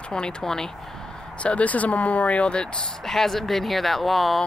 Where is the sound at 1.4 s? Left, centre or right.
Centre.